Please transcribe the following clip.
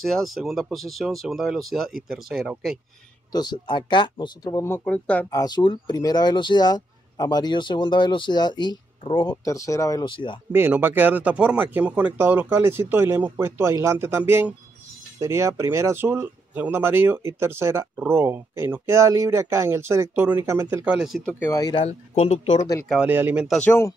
Segunda posición, segunda velocidad y tercera, ok. Entonces acá nosotros vamos a conectar azul primera velocidad, amarillo segunda velocidad y rojo tercera velocidad. Bien, nos va a quedar de esta forma. Aquí hemos conectado los cablecitos y le hemos puesto aislante también. Sería primera azul, segunda amarillo y tercera rojo. Okay, nos queda libre acá en el selector únicamente el cablecito que va a ir al conductor del cable de alimentación.